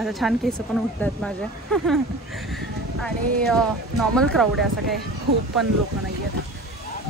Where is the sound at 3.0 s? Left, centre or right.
Centre.